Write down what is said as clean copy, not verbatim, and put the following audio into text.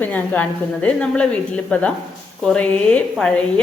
ഇപ്പം ഞാൻ കാണിക്കുന്നത് നമ്മളെ വീട്ടിലിപ്പോൾ ദാ കുറേ പഴയ